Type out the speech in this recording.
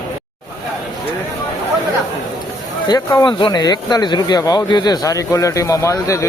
5141 રૂપિયા ભાવ થયો છે. સારી ક્વોલિટીમાં માલ છે.